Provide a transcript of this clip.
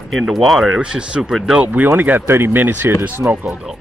in the water, which is super dope. We only got 30 minutes here to snorkel though.